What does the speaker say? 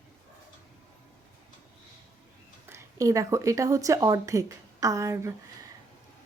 এই দেখো, এটা হচ্ছে অর্ধেক, আর।